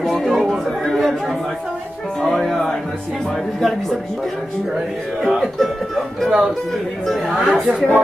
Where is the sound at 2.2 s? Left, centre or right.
Centre.